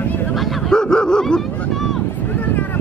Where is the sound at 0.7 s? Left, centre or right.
Centre.